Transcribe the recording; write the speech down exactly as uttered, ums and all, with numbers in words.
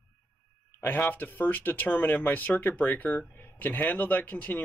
I have to first determine if my circuit breaker can handle that continuous.